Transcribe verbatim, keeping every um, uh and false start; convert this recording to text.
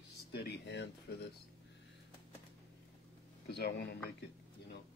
Steady hand for this, because I want to make it, you know.